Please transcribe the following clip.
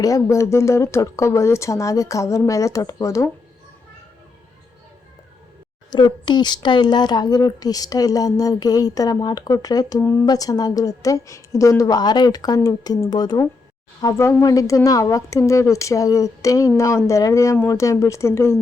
ಸರಿಯಾಗಿ ಬರ್ದಿಲ್ದರು ತೊಟ್ಕೋಬೋದು, ಚೆನ್ನಾಗಿ ಕವರ್ ಮೇಲೆ ತೊಟ್ಬೋದು. ರೊಟ್ಟಿ ಇಷ್ಟ ಇಲ್ಲ, ರಾಗಿ ರೊಟ್ಟಿ ಇಷ್ಟ ಇಲ್ಲ ಅನ್ನೋರಿಗೆ ಈ ಥರ ಮಾಡಿಕೊಟ್ರೆ ತುಂಬ ಚೆನ್ನಾಗಿರುತ್ತೆ. ಇದೊಂದು ವಾರ ಇಟ್ಕೊಂಡು ನೀವು ತಿನ್ಬೋದು. ಅವಾಗ ಮಾಡಿದ್ದನ್ನು ಅವಾಗ ತಿಂದರೆ ರುಚಿಯಾಗಿರುತ್ತೆ. ಇನ್ನು ಒಂದೆರಡು ದಿನ 3 ದಿನ ಬಿಟ್ಟು ತಿಂದರೆ.